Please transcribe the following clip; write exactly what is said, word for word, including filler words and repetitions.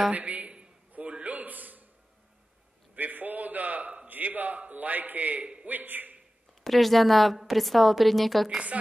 Devi who looms before the Jiva like a witch. Прежде она предстала перед ней как